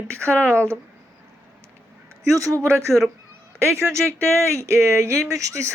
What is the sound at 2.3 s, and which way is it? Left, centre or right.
Speech, right.